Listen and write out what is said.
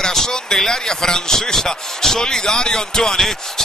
Corazón del área francesa, solidario Antoine.